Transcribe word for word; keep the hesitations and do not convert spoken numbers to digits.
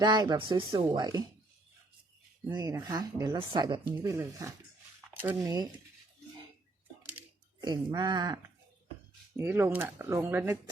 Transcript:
ได้แบบสวยๆ นี่นะคะ เดี๋ยวเราใส่แบบนี้ไปเลยค่ะ ต้นนี้ เก่งมาก นี่ลงนะลงแล้วนึก